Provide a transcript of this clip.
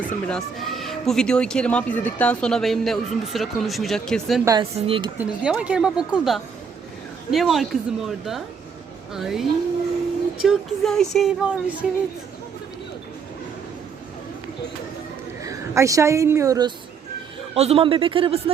Biraz. Bu videoyu Kerim Ab izledikten sonra benimle uzun bir süre konuşmayacak kesin. Ben siz niye gittiniz diye ama Kerim Ab okulda. Ne var kızım orada? Ay çok güzel şey varmış, evet. Aşağıya inmiyoruz. O zaman bebek arabasına.